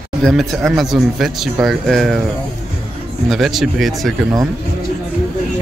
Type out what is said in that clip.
Wir haben jetzt hier einmal so eine Veggie-Brezel genommen.